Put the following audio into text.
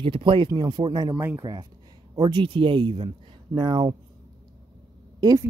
You get to play with me on Fortnite or Minecraft, or GTA even. Now, if